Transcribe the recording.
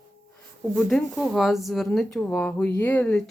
У будинку газ, зверніть увагу, є.